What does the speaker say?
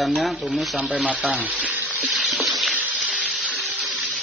Ayamnya tumis sampai matang.